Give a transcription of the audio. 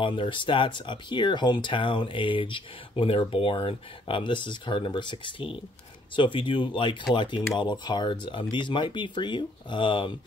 On their stats up here, hometown, age, when they were born. This is card number 16. So if you do like collecting model cards, these might be for you.